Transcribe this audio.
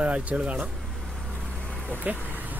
കാഴ്ചകൾ കാണാം. ഓക്കെ.